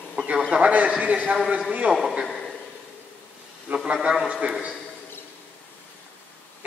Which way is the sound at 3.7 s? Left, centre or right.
Centre.